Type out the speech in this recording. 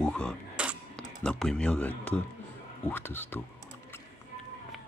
Ура! Например, это... Ух ты, здорово.